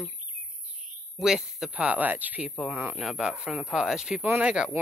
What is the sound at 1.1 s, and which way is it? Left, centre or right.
Speech, centre.